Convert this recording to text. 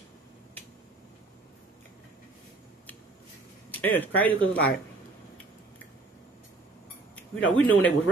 It is crazy because, like, you know, we knew when they was